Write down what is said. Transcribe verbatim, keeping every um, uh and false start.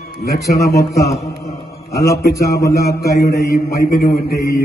ലക്ഷണമൊത്ത അള്ളപ്പിച്ച മൊല്ലാക്കയുടെയും മൈമനുവിന്റെയും.